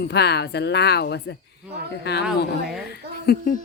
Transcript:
ผ่าว่าซั่นลาวว่าซั่น หาหมอ แล้ว